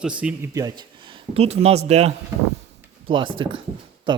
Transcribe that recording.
97,5. Тут в нас де пластик. Так.